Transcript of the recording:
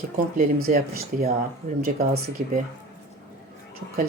Komple elimize yapıştı ya. Örümcek ağası gibi. Çok kaliteli.